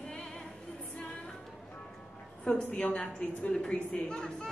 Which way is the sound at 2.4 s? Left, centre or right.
Centre.